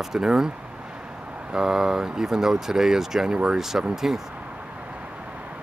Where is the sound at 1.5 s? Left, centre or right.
Centre.